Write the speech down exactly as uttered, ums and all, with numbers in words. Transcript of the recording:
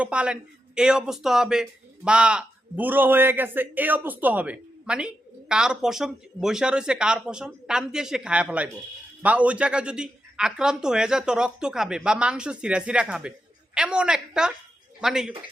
পালেন এই অবস্থা হবে, বা বুড়ো হয়ে গেছে এই অবস্থা হবে। মানে কার পশম বৈশা রয়েছে, কার পশম টান দিয়ে সে খায়া ফেলাইব, বা ওই জায়গা যদি আক্রান্ত হয়ে যায় তো রক্ত খাবে বা মাংস ছিঁড়া ছিঁড়া খাবে, এমন একটা মানে।